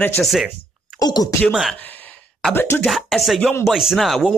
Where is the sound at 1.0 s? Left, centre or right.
Left.